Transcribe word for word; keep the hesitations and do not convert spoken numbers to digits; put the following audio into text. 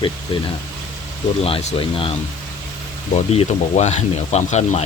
เลยนะฮะ ลวดลายสวยงาม body ต้องบอกว่าเหนือความคาดหมาย